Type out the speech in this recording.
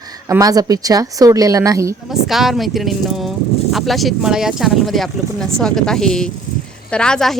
माझा पिच्छा सोडलेला नाही. नमस्कार मैत्रिणींनो, आपला शेतमळा या चॅनलमध्ये आपलं पुन्हा स्वागत आहे. तर आज आहे.